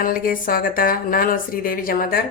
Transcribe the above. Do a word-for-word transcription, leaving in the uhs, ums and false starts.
ಚಾನಲ್ಗೆ ಸ್ವಾಗತ. ನಾನು ಶ್ರೀದೇವಿ ಜಮಾದಾರ್.